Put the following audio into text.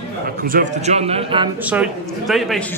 That comes over to John then. And so the database is